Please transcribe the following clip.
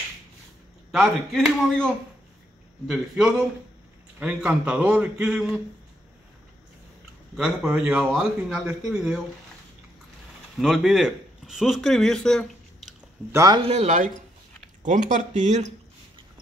Está riquísimo, amigo. Delicioso, encantador, riquísimo. Gracias por haber llegado al final de este video. No olvide suscribirse, darle like, compartir.